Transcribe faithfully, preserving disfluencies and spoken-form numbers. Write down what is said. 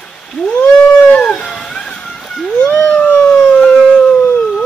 Woo! Woo!